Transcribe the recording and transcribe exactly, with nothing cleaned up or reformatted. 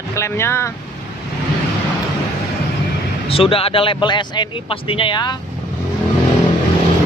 Klemnya sudah ada label S N I pastinya ya.